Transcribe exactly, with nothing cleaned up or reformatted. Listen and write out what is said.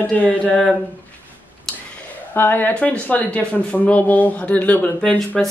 I did, um, I, I trained slightly different from normal. I did a little bit of bench press.